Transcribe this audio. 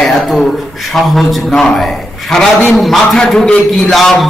এত সহজ নয়। সারাদিন মাথা ঠুকে কি লাভ?